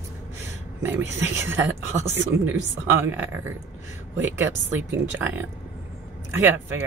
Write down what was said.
Made me think of that awesome new song I heard, Wake Up Sleeping Giant. I gotta figure